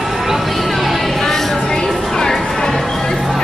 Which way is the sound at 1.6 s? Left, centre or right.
Left.